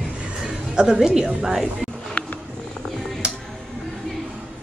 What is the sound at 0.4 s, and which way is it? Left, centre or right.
A woman's voice, centre.